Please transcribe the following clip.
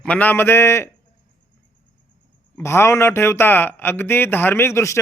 मनामध्ये भाव न ठेवता अगदी धार्मिक दृष्टी.